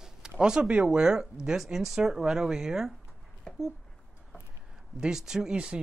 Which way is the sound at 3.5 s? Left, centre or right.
Centre.